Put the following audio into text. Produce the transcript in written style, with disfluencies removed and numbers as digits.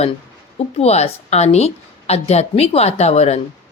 उपवास आणि आध्यात्मिक वातावरण.